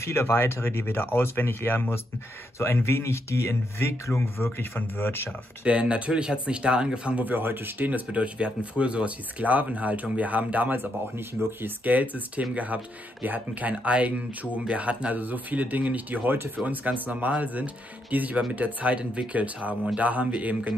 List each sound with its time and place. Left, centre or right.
0.0 s speech: left
4.6 s speech: left
5.6 s speech: right
7.2 s speech: right
7.8 s speech: right
8.2 s speech: right
10.8 s speech: right
11.8 s speech: right